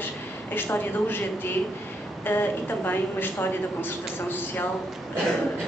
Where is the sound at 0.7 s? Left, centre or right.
Left.